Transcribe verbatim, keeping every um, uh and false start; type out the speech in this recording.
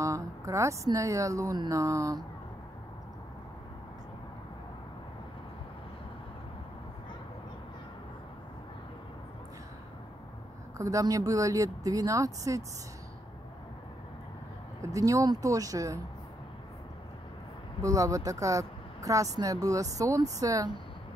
Красная луна. Когда мне было лет двенадцать, днем тоже была вот такая красное было солнце.